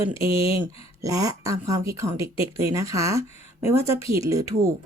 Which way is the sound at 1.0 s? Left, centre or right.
Centre.